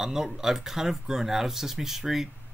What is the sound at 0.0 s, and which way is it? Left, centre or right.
Speech, centre.